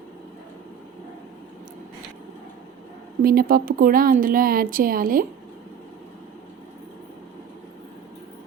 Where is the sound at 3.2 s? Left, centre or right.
Right.